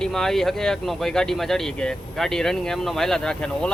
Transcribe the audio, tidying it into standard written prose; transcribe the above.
ગાડીમાં આવી શકે એકનો કોઈ ગાડીમાં ચડી ગયા, ગાડી રનિંગ એમનો માયલા જ રાખે ને ઓલા.